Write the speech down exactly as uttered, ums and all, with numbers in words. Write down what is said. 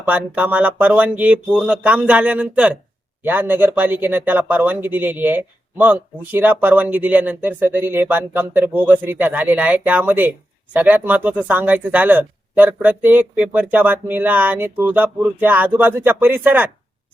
बांधकामाला परवानगी पूर्ण काम झाल्यानंतर या नगरपालिकेनं त्याला परवानगी दिलेली आहे. मग उशिरा परवानगी दिल्यानंतर सदरील हे बांधकाम तर बोगसरित्या झालेलं आहे. त्यामध्ये सगळ्यात महत्वाचं सांगायचं झालं तर प्रत्येक पेपरच्या बातमीला आणि तुळजापूरच्या आजूबाजूच्या परिसरात.